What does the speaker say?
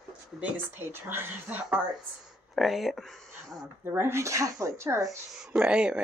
The biggest patron of the arts. Right. The Roman Catholic Church. Right.